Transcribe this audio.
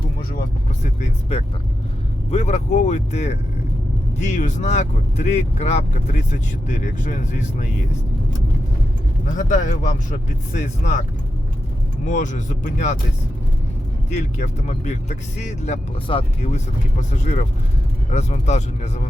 Може вас попросити інспектор. Ви враховуєте дію знаку 3.34, якщо він, звісно, є. Нагадаю вам, що під цей знак може зупинятись тільки автомобіль таксі для посадки і висадки пасажирів, розвантаження, завантаження.